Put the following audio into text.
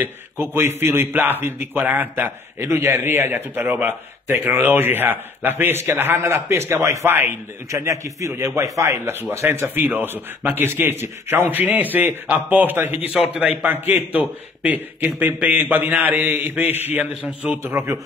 Con il filo, i Platil di 40, e lui gli arriva, gli ha tutta roba tecnologica, la pesca, la canna da pesca wifi, non c'è neanche il filo, c'è il wifi la sua, senza filo, ma che scherzi, c'ha un cinese apposta che gli sorte dai panchetto per guadagnare i pesci quando sono sotto, proprio.